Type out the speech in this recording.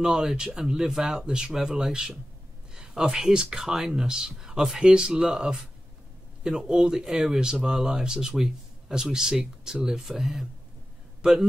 Acknowledge and live out this revelation of his kindness, of his love in all the areas of our lives as we seek to live for him. But